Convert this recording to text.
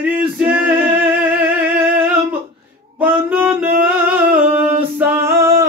زیم پنُن ساتھ۔